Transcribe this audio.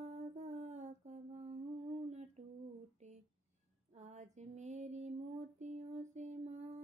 धागा कबहूँ न टूटे। आज मेरी मोतियों से।